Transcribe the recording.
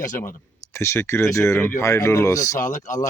Yaşamadım. Teşekkür ediyorum. Hayırlı uğurlu olsun. Sağlık. Allah.